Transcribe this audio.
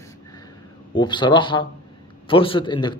وبصراحة فرصة انك.